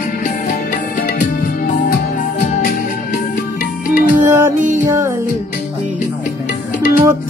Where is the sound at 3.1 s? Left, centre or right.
Left.